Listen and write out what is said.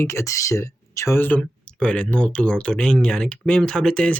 Atışı çözdüm. Böyle notlu notlu rengarenk. Benim tablette en